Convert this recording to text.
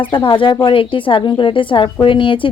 নাস্তা ভাজার পরে একটি সার্ভিং প্লেটে সার্ভ করে নিয়েছি।